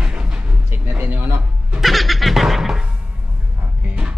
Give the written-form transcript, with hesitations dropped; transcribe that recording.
Check natin yung ano. Okay.